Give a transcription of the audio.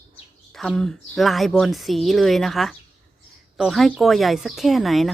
ทำลายบอนสีเลยนะคะ ต่อให้กอใหญ่สักแค่ไหนนะ